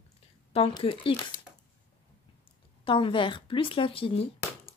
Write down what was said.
Tant que x tend vers plus l'infini.